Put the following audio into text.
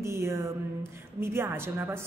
Mi piace, è una passione.